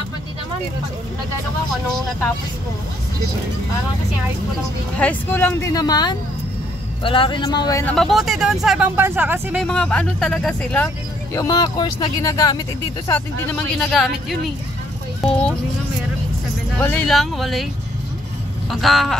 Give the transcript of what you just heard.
Hindi naman, pag nag-ano ka kung anong natapos ko. Parang kasi high school lang din. High school lang din naman. Wala rin naman way na. Mabuti doon sa ibang bansa kasi may mga ano talaga sila. Yung mga course na ginagamit. Eh, dito sa atin di naman ginagamit yun eh. Oo. Walay lang, walay. Pagka